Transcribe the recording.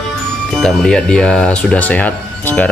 Kita melihat dia sudah sehat sekarang.